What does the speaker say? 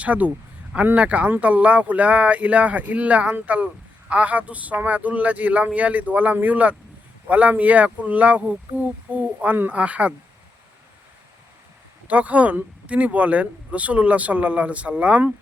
আশহাদু আন্নাকা আনতাল্লাহু লা ইলাহা ইল্লা আনতাল আহাদুস সামাদুল্লাজি লাম ইয়ালিদ ওয়ালাম ইউলাদ ওয়ালাম ইয়াকুল্লাহু কুফুয়ান আহাদ। তখন তিনি বলেন, রাসূলুল্লাহ সাল্লাল্লাহু আলাইহি সাল্লাম।